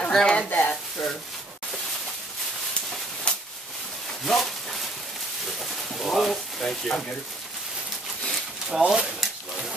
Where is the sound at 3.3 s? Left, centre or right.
Left.